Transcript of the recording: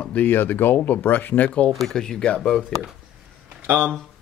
The gold or brushed nickel, because you've got both here.